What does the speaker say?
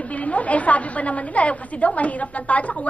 Bibili nun. Eh, sabi ba naman nila, eh, kasi daw mahirap lang tayo, tsaka.